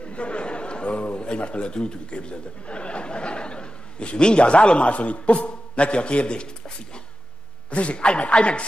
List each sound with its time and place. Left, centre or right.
0.0 s chatter: left
1.2 s speech: left